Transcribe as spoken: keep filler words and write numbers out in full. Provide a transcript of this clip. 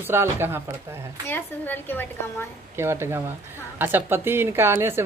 ससुराल कहाँ पड़ता है? मेरा ससुराल केवटगामा है। केवटगामा। हाँ। अच्छा, पति इनका आने से।